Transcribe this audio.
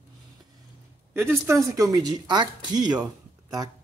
E a distância que eu medi aqui, ó,